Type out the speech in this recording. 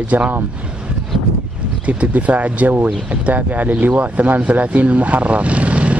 إجرام كتيبة الدفاع الجوي التابعة للواء 38 المحرر.